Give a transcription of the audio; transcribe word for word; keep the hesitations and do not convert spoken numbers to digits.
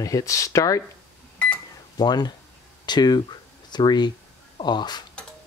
Hit start. One, two, three, off.